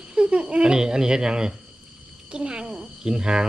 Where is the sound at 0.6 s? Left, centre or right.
Right.